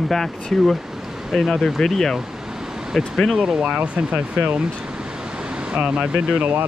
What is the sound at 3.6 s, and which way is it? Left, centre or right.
Speech, right.